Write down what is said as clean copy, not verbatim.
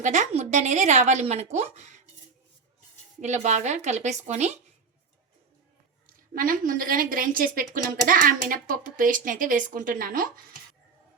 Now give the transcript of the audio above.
కదా, ముద్ద అనేది రావాలి మనకు. ఇలా బాగా కలిపేసుకొని మనం ముందుగానే గ్రైండ్ చేసి పెట్టుకున్నాం కదా, ఆ మినప్పప్పు పేస్ట్ని అయితే వేసుకుంటున్నాను.